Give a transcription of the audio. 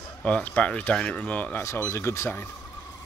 Oh, that's battery's dying at remote. That's always a good sign.